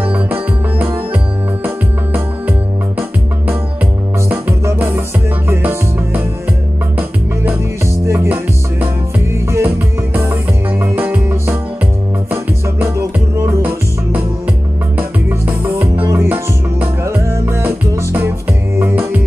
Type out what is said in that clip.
Στην πόρτα πάλι στέκεσαι, μην αντιστέκεσαι, φύγε μην αργείς. Θέλεις απλά το χρόνο σου, να μείνεις λίγο μόνη σου, καλά να το σκεφτείς.